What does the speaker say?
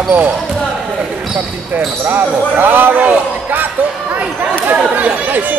Bravo! Parte interna, bravo, bravo! Peccato! Dai, dai, dai, dai, su!